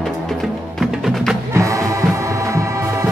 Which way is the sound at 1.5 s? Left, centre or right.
Right.